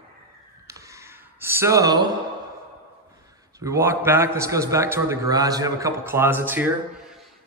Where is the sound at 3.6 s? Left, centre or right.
Centre.